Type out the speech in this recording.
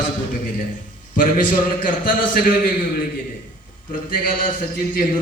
Photo केल्या. परमेश्वरानं करताना सगळे वेगवेगळे केले. प्रत्येकाला सचिन तेंडुलकर.